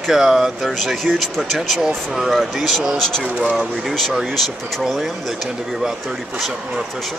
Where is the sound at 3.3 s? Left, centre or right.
Centre.